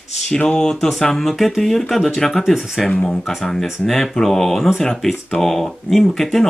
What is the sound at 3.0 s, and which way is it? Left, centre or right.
Speech, centre.